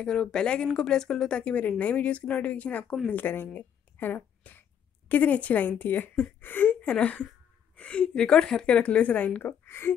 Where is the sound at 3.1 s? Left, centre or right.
Left.